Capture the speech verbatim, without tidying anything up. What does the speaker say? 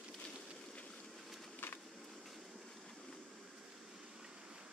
(no speech)